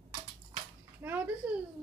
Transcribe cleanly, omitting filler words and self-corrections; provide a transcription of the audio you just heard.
Now this is